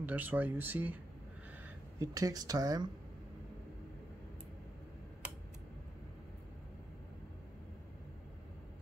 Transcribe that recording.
That's why you see it takes time.